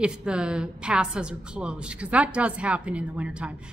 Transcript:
If the passes are closed, because that does happen in the wintertime.